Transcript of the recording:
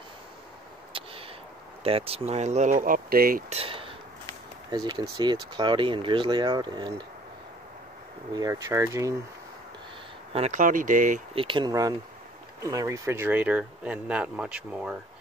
That's my little update. As you can see, it's cloudy and drizzly out, and we are charging. On a cloudy day, it can run my refrigerator and not much more.